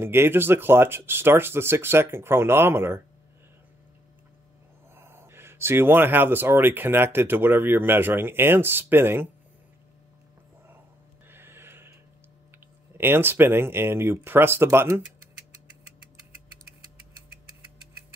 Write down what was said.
Engages the clutch, starts the 6-second chronometer. So you want to have this already connected to whatever you're measuring and spinning. And spinning, and you press the button.